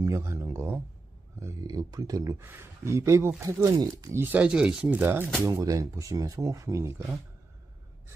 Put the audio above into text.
입력하는 거, 이 프린터로 이 페이퍼 팩은 이 사이즈가 있습니다. 이런 거에 보시면 소모품이니까.